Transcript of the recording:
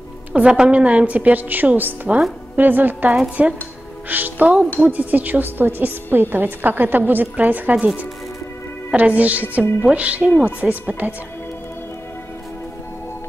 Запоминаем теперь чувства в результате, что будете чувствовать, испытывать, как это будет происходить. Разрешите больше эмоций испытать.